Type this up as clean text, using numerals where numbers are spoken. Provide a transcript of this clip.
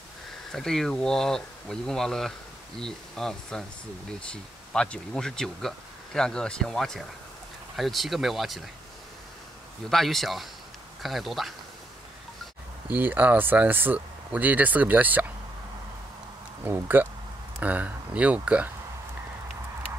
在这一窝，我一共挖了1、2、3、4、5、6、7、8、9，一共是9个。这两个先挖起来了，还有7个没挖起来，有大有小啊，看看有多大。1、2、3、4，估计这4个比较小，5个，6个。